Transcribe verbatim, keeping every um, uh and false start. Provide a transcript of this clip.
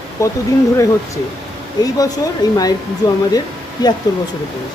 কতদিন ধরে হচ্ছে? এই বছর এই মায়ের পুজো আমাদের তিয়াত্তর বছরে পড়েছে।